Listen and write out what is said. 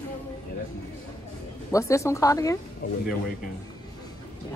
Yeah, that's nice. What's this one called again? The Awaken. Yeah.